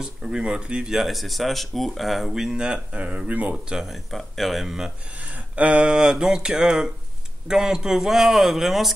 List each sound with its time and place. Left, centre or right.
0.0 s speech: centre
0.9 s speech: centre
2.5 s speech: centre
3.0 s speech: right
3.7 s speech: centre
5.2 s a sound: right
5.9 s speech: centre